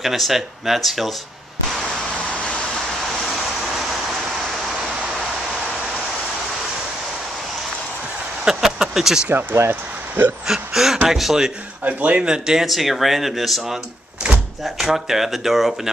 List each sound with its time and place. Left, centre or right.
0.0 s speech: centre
3.3 s vehicle: centre
8.5 s a sound: centre
9.6 s speech: right
10.4 s a sound: centre
11.1 s speech: centre
11.8 s a man's voice: right
12.3 s a sound: centre
12.6 s speech: centre